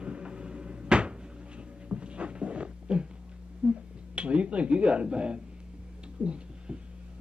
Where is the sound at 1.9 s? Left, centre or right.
Right.